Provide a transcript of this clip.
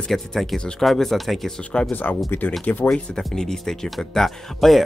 Let's get to 10k subscribers. At 10k subscribers, I will be doing a giveaway, so definitely stay tuned for that. Oh yeah,